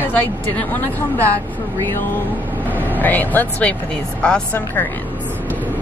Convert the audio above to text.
Because I didn't want to come back for real. All right, let's wait for these awesome curtains.